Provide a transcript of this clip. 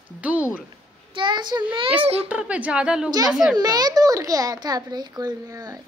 दूर। जैसे मैं स्कूटर पे ज्यादा लोग नहीं अटता। जैसे मैं दूर गया था अपने स्कूल में आज।